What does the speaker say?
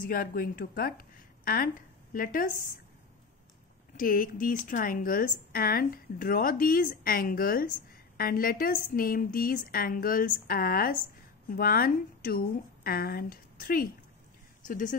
You are going to cut, and let us take these triangles and draw these angles, and let us name these angles as 1, 2 and 3. So this is